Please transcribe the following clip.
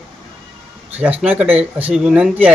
शासनाकडे अशी विनंती आहे.